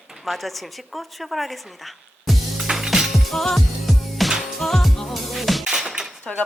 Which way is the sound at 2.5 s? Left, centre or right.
Centre.